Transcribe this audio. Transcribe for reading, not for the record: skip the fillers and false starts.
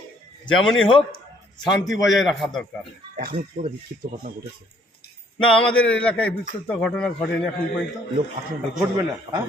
যেমনই হোক শান্তি বজায় রাখা দরকার। এখন কোনো বিক্ষিপ্ত ঘটনা ঘটেছে? না, আমাদের এলাকায় বিক্ষিপ্ত ঘটনা ঘটেনি এখন পর্যন্ত। লোক এখন ঘটবে না, হ্যাঁ?